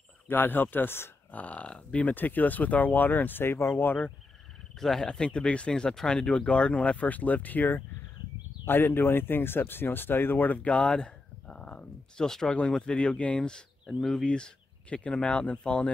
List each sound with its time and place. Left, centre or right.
0.3 s speech: left
1.3 s speech: left
4.7 s speech: centre